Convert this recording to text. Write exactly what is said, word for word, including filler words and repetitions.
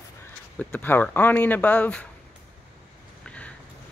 with the power awning above.